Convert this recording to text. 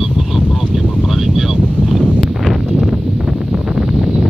Кусок пробки бы пролетел.